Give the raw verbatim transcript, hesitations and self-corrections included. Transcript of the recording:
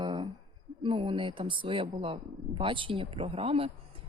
Ну, у неї там своє було бачення програми.